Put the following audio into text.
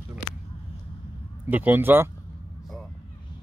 Do konca.